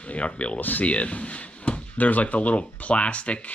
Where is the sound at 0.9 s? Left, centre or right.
Left.